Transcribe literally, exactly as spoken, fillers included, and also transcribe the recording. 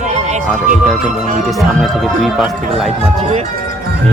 আর এটা হচ্ছে মন্দিরের সামনে থেকে দুই পাশ থেকে লাইট মারছে।